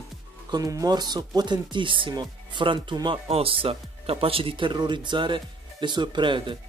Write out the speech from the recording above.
Con un morso potentissimo, frantuma ossa, capace di terrorizzare le sue prede.